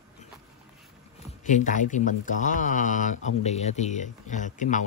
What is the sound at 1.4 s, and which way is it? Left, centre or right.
Speech, left.